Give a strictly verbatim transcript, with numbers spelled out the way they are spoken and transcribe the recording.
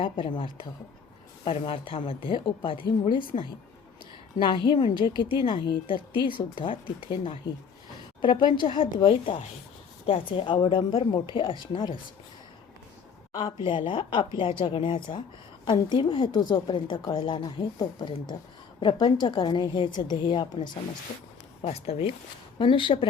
परमार्थ हो. परमार्थामध्ये उपाधी मुळीच नाही. नाही म्हणजे किती नाही, तर ती सुद्धा तिथे नाही. प्रपंच हा द्वैत आहे, त्याचे अवडंबर मोठे असणारच. आपल्याला आपल्या जगण्याचा अंतिम हेतू जोपर्यंत कळला नाही तोपर्यंत प्रपंच करणे हेच ध्येय आपण समजतो. वास्तविक मनुष्य.